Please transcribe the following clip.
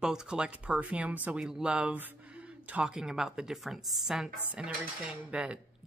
Both collect perfume, so we love talking about the different scents and everything that